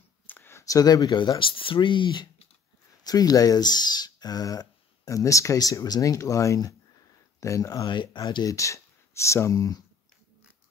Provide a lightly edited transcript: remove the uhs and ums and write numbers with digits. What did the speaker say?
So there we go. That's three layers. In this case, it was an ink line. Then I added some